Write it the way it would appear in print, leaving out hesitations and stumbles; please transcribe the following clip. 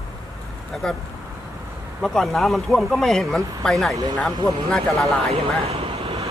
แล้วก็ เมื่อก่อนน้ำมันท่วมก็ไม่เห็นมันไปไหนเลยน้ำท่วมมันน่าจะละลายใช่ไหม